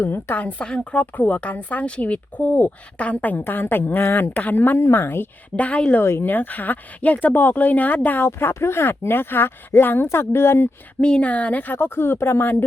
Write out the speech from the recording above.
งการสร้างครอบครัว การสร้างชีวิตคู่ การแต่งการแต่งงาน การมั่นหมายได้เลยนะคะ อยากจะบอกเลยนะ ดาวพระพฤหัสนะคะ หลังจากเดือนมีนานะคะ ก็คือประมาณ